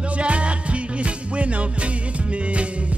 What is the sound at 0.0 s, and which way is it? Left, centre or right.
Music, right.